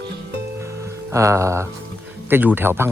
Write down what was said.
จะอยู่แถวพัง